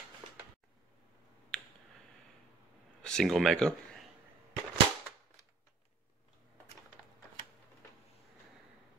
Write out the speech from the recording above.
Single Mega.